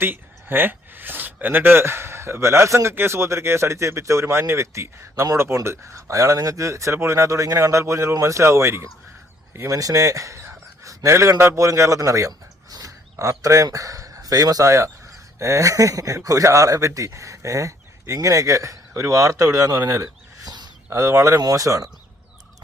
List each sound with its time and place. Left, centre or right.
0.0 s speech: right
5.4 s speech: right
20.4 s a sound: right
20.9 s speech: right